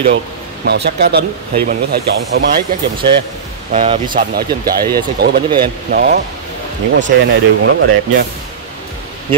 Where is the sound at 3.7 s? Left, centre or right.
Right.